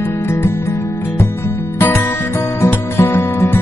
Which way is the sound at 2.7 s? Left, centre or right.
Left.